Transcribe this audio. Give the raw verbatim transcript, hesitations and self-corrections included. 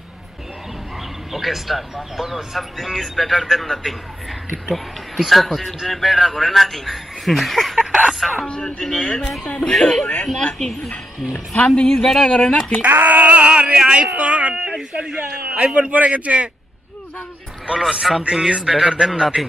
Okay, start. বলো, something is better than nothing. TikTok TikTok হচ্ছে। Better করে nothing. Something is better করে nothing. আরে আইফোন, iPhone পড়ে গেছে। বলো, something is better than nothing.